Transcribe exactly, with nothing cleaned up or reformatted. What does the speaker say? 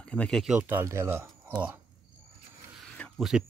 Como é que aqui é o talo dela, ó. Você